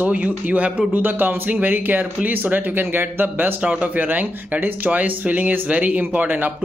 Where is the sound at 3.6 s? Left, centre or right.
Right.